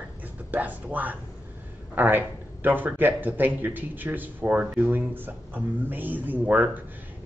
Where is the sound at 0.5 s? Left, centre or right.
Right.